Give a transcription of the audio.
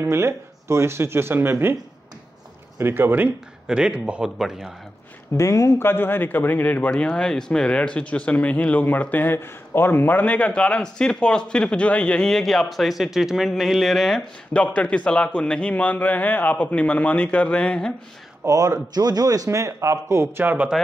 मिले तो इस सिचुएशन में भी रिकवरिंग रेट बहुत बढ़िया है। डेंगू का जो है रिकवरिंग रेट बढ़िया है, इसमें रेयर सिचुएशन में ही लोग मरते हैं और मरने का कारण सिर्फ और सिर्फ जो है यही है कि आप सही से ट्रीटमेंट नहीं ले रहे हैं, डॉक्टर की सलाह को नहीं मान रहे हैं, आप अपनी मनमानी कर रहे हैं और जो जो इसमें आपको उपचार बताया।